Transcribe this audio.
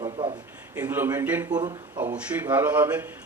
পাবেন। এগুলো মেনটেন করুন, অবশ্যই ভালো হবে।